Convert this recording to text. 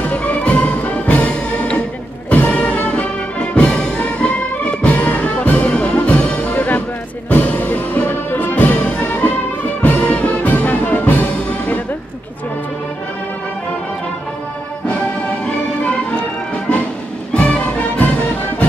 त्यो राम्रो आएको छैन। हेर त, म खिचिहाल्छु।